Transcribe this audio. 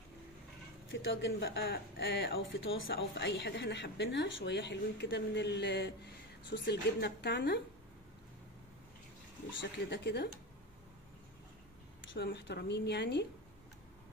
في طاجن بقى أو في طاسه أو في اي حاجة إحنا حابينها، شوية حلوين كده من صوص الجبنة بتاعنا بالشكل ده كده، شوية محترمين يعني.